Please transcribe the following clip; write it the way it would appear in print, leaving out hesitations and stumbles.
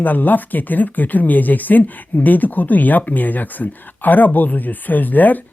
Laf getirip götürmeyeceksin, dedikodu yapmayacaksın. Ara bozucu sözler.